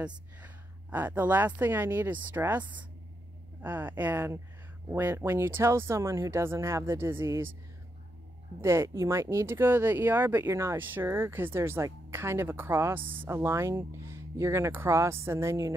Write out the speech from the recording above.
The last thing I need is stress. And when you tell someone who doesn't have the disease that you might need to go to the ER, but you're not sure because there's like kind of a line you're going to cross, and then you